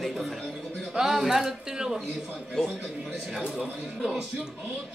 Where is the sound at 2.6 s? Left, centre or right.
Centre.